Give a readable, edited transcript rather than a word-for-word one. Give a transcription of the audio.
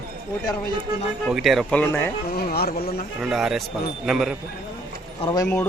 1.60 చెప్తున్నా. 1.60 పళ్ళు ఉన్నాయా? ఆరు బళ్ళు ఉన్నా. రెండు ఆర్ఎస్ పళ్ళు. నెంబర్ రేపు. 63.